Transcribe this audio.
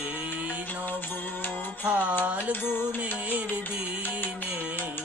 এই নব ফাল্গুনের দিনে।